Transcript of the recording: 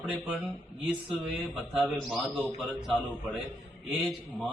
આપણે પણ ઈસુએ બતાવેલ માર્ગ ઉપર ચાલવું પડે. એ જ.